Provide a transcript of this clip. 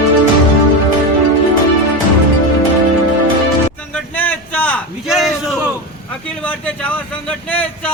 संघटनेचा विजय असो. अखिल भारतीय छावा संघटनेचा.